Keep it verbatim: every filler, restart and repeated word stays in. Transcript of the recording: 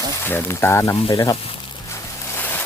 เดี๋ยวลุงตานำไปแล้วครับ